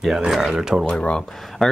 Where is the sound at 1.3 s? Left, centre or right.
Centre.